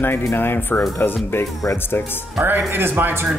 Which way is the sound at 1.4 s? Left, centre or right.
Left.